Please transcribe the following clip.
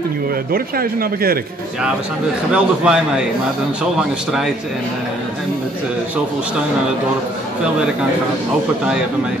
Het nieuwe dorpshuis in Abbekerk. Ja, we zijn er geweldig blij mee. Maar een zo lange strijd en met zoveel steun aan het dorp, veel werk aan gehad, een hoop partijen hebben mee.